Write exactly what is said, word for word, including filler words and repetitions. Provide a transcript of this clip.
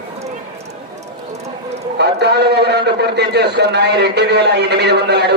పద్నాలుగవ రౌండ్ పూర్తి చేసుకున్నాయి. రెండు వేల ఎనిమిది వందల అడుగులు.